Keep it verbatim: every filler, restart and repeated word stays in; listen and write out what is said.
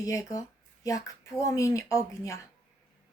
Jego jak płomień ognia.